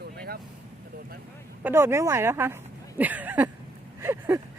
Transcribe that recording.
กระโดดไหมครับ กระโดดไหม กระโดดไม่ไหวแล้วค่ะ